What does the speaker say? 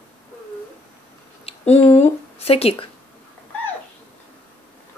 У. Сакик.